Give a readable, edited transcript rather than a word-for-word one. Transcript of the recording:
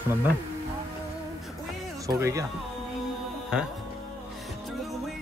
सुनंदा सो गए क्या? हैं?